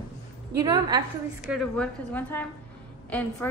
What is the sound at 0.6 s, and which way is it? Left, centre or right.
Speech, centre.